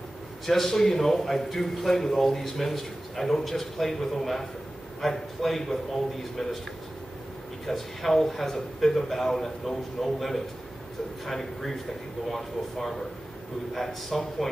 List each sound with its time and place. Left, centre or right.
0.5 s a man's voice: centre
7.6 s a man's voice: centre